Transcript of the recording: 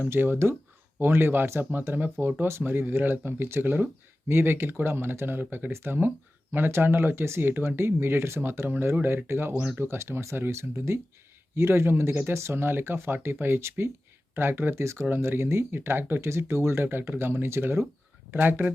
చేయవద్దు. Only WhatsApp మాత్రమే. Photos మరియు వివరాలు పంపించగలరు. మీ వెహికల్ కూడా మన ఛానల్లో ప్రకటిస్తాము. మన ఛానల్ వచ్చేసి ఎటువంటి మీడియేటర్స్ మాత్రం ఉండరు. డైరెక్ట్గా owner to customer service ఉంటుంది. ఈ రోజు మేము ముందుకైతే సోనాలిక 45 HP tractor తీసుకురావడం జరిగింది. ఈ ట్రాక్టర్ వచ్చేసి two wheel drive tractor గమనించగలరు. ట్రాక్టర్.